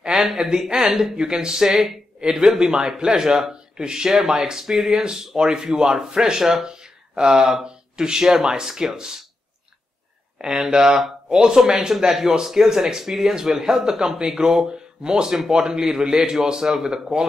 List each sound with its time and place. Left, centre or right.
0.0 s a sound: centre
0.4 s speech: centre
10.4 s speech: centre